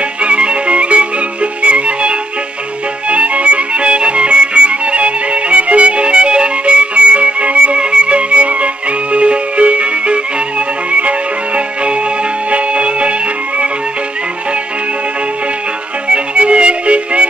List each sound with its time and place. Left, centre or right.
0.2 s music: right
16.1 s music: right